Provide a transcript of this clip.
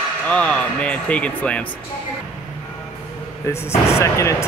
Oh man, taking slams. This is the second